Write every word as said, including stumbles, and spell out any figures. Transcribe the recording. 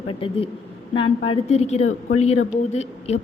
பட்டது. நான் படுத்திருக்கிற கொள்கிறபோது.